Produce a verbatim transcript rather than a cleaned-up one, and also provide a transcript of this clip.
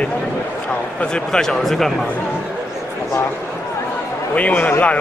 好，但是不太晓得是干嘛的，好吧？我英文很烂。